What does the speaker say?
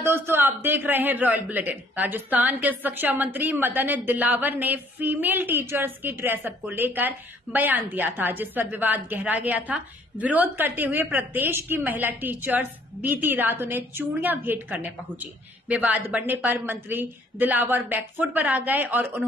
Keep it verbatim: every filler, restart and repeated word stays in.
दोस्तों, आप देख रहे हैं रॉयल बुलेटिन। राजस्थान के शिक्षा मंत्री मदन दिलावर ने फीमेल टीचर्स की ड्रेसअप को लेकर बयान दिया था, जिस पर विवाद गहरा गया था। विरोध करते हुए प्रदेश की महिला टीचर्स बीती रात उन्हें चूड़ियां भेंट करने पहुंची। विवाद बढ़ने पर मंत्री दिलावर बैकफुट पर आ गए और उन्होंने।